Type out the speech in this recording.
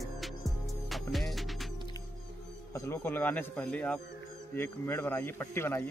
अपने फसलों को लगाने से पहले आप एक मेड़ बनाइए, पट्टी बनाइए।